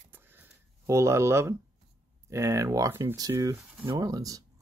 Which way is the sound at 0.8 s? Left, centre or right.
Right.